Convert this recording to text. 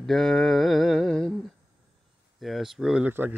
Done. Yeah, it really looks like